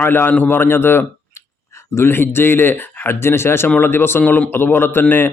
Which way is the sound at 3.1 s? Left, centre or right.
Left.